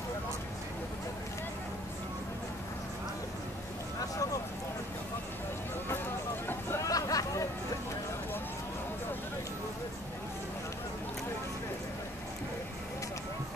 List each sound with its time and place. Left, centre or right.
4.0 s vehicle: left
6.8 s hubbub: left